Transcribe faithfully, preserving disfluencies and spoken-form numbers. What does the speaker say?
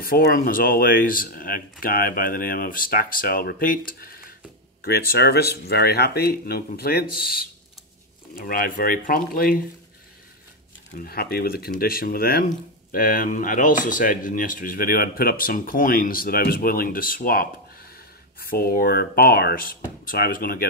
Forum, as always, a guy by the name of Stack Sell Repeat. Great service, very happy, no complaints. Arrived very promptly and happy with the condition with them. Um, I'd also said in yesterday's video I'd put up some coins that I was willing to swap for bars. So I was gonna get